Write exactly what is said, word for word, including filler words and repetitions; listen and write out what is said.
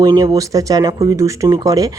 বই নিয়ে বসতে চায় না, খুবই দুষ্টুমি করে।